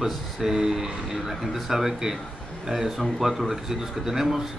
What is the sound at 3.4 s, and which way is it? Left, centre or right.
Speech, centre.